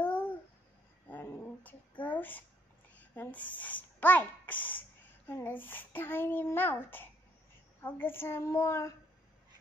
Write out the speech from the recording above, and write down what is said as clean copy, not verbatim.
And goes and spikes and his tiny mouth. I'll get some more.